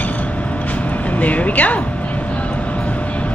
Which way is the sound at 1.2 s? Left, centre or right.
Left.